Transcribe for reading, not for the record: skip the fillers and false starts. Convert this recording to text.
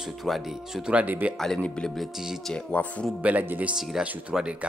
Sutura de ye. Sutura de bɛ ale ni Belebele Tiji cɛ, wa furu bɛɛ lajɛlen sigira sutura de kan.